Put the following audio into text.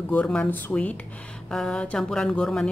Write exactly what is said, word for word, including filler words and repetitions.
Gourmand Suede, uh, campuran gourmandnya.